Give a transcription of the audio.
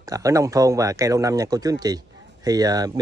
Ở nông thôn và cây lâu năm nha cô chú anh chị. Thì.